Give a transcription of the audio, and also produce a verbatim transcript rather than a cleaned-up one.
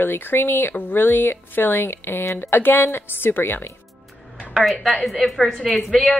Really creamy, really filling, and again, super yummy. All right, that is it for today's video.